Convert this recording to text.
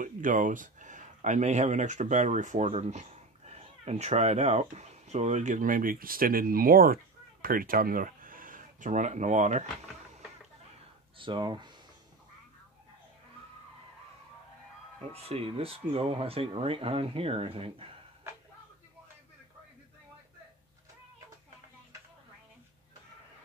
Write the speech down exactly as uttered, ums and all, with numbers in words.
It goes. I may have an extra battery for it and, and try it out. So they get maybe extended more period of time to, to run it in the water. So let's see, this can go, I think, right on here, I think.